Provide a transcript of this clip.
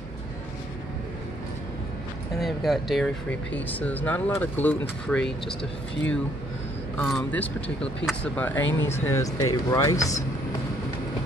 And they've got dairy-free pizzas. Not a lot of gluten-free, just a few. This particular pizza by Amy's has a rice.